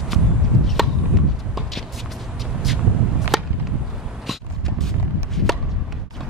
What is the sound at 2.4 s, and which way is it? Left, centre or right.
Whip, centre.